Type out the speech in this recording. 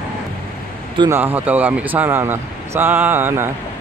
Tu nah hotel kami sana nah. Sana.